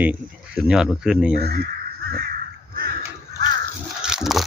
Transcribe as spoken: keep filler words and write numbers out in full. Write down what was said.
ขึ้นยอดเมื่อคืนนี้นะครับ